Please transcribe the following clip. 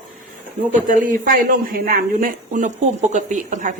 หนูก็จะรีไฟลงให้น้ำอยู่ในอุณหภูมิปกติก่อนค่ะ